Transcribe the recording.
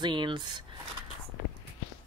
Zines.